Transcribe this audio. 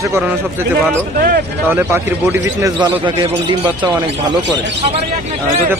করানো সবচেয়ে ভালো, তাহলে পাখির বডি ফিটনেস ভালো থাকে এবং ডিম বাচ্চা অনেক ভালো করে। যদি।